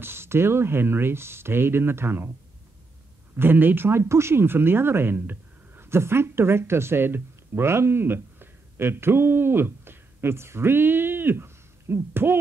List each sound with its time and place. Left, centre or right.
0.0 s speech: right
3.3 s speech: right